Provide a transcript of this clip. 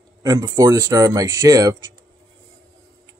And before the start of my shift,